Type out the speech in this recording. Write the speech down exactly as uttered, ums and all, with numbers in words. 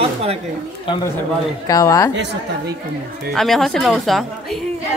Para que están reservados. Cabal. Eso está rico, sí. A mi hijo sí me gustó.